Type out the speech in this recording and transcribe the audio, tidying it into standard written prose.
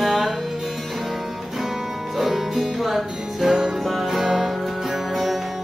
นั้น จนถึงวันที่เธอมา